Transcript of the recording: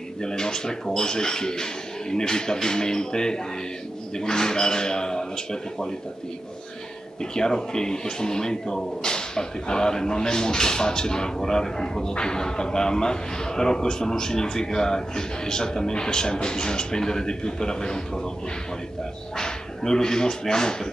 Delle nostre cose che inevitabilmente devono mirare all'aspetto qualitativo. È chiaro che in questo momento particolare non è molto facile lavorare con prodotti di alta gamma, però questo non significa che esattamente sempre bisogna spendere di più per avere un prodotto di qualità. Noi lo dimostriamo perché